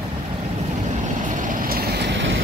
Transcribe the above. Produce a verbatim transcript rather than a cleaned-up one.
(no speech)